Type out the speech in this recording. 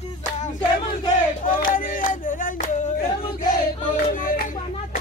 Nke m ga-ekpo. O nwere ihe mere anyị. Nke m ga-ekpo.